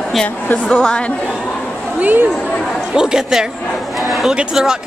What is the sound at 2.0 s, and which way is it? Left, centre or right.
Speech, right.